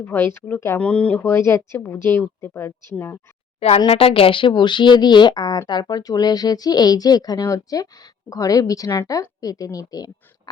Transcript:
ভয়েসগুলো কেমন হয়ে যাচ্ছে বুঝেই উঠতে পারছি না। রান্নাটা গ্যাসে বসিয়ে দিয়ে আর তারপর চলে এসেছি এই যে এখানে হচ্ছে ঘরের বিছানাটা পেতে নিতে।